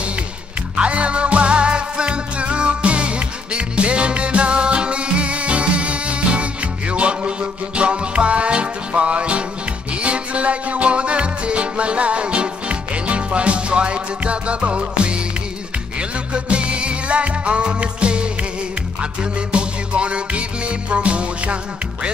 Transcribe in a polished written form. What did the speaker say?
I have a wife and two kids depending on me. You have me working from 5 to 5. It's like you wanna take my life. And if I try to talk about race, you look at me like I'm a slave. And tell me about you gonna give me promotion. When